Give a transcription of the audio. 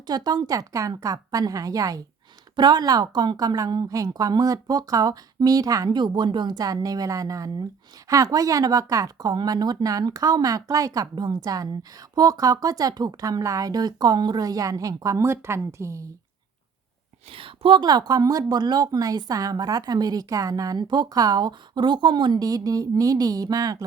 จะต้องจัดการกับปัญหาใหญ่ เพราะเหล่ากองกำลังแห่งความมืดพวกเขามีฐานอยู่บนดวงจันทร์ในเวลานั้น หากว่ายานอวกาศของมนุษย์นั้นเข้ามาใกล้กับดวงจันทร์ พวกเขาก็จะถูกทำลายโดยกองเรือยานแห่งความมืดทันที พวกเหล่าความมืดบนโลกในสหรัฐอเมริกานั้น พวกเขารู้ข้อมูลนี้ดีมาก